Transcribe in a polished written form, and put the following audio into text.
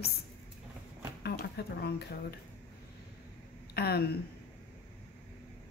Oh, I put the wrong code.